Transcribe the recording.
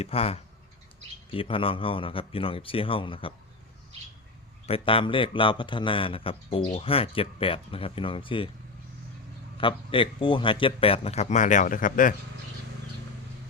พา พี่พาน้องเฮานะครับ พี่น้อง FC เฮานะครับ ไปตามเลขลาวพัฒนานะครับ ปู่578นะครับ พี่น้อง FC ครับเลขปู่578นะครับ มาแล้วนะครับเด้อ